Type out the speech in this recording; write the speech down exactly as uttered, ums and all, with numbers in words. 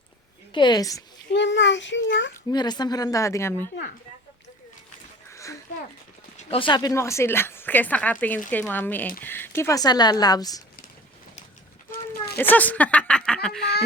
Kes. Mira, sa miranda din kami. Kausapin mo kasi love. Kaya nakatingin kay mami eh. Kifa sa loves. Jesus!